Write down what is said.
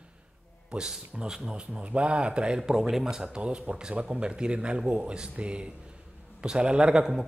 pues nos va a traer problemas a todos porque se va a convertir en algo, pues a la larga como